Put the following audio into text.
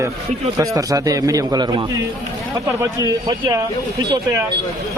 કસ્તર સાથે મીડિયમ કલરમાં. 17, 25, 50, 75.